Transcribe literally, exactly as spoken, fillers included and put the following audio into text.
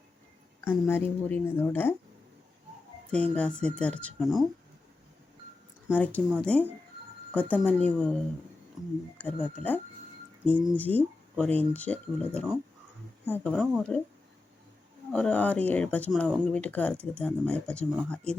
அந்த மாதிரி ஊறினதோட தேங்காய் சேர்த்து அரைச்சிக்கணும். அரைக்கும் போதே கொத்தமல்லி, கருவேப்பிலை, இஞ்சி ஒரு இன்ச்சு இவ்வளோ தூரம், அதுக்கப்புறம் ஒரு ஒரு ஆறு ஏழு பச்சை மிளகா, உங்கள் வீட்டு காரத்துக்கு தகுந்த மாதிரி பச்சை மிளகா. இது.